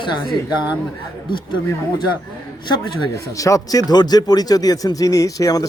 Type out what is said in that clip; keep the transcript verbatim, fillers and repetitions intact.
হাসি, গান, দুষ্টমি, মজা সবকিছু হয়ে গেছে। সবচেয়ে ধৈর্যের পরিচয় দিয়েছেন যিনি, সে আমাদের।